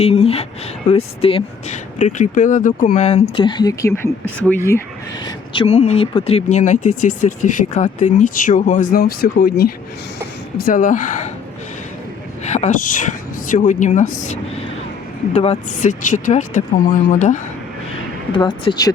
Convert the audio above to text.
Листи, прикріпила документи, які свої. Чому мені потрібні знайти ці сертифікати? Нічого. Знов сьогодні взяла, аж сьогодні в нас 24, по-моєму, да? 24.